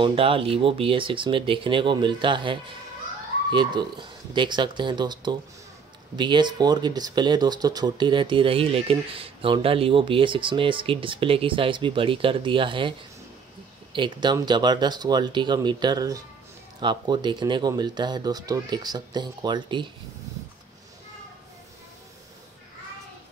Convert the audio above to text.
Honda लीवो BS6 में देखने को मिलता है। ये देख सकते हैं दोस्तों, BS4 की डिस्प्ले दोस्तों छोटी रहती रही, लेकिन होंडा लीवो BS6 में इसकी डिस्प्ले की साइज़ भी बड़ी कर दिया है। एकदम ज़बरदस्त क्वालिटी का मीटर आपको देखने को मिलता है दोस्तों, देख सकते हैं क्वालिटी।